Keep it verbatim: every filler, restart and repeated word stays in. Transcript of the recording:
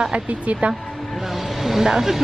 Аппетита. Да. Да.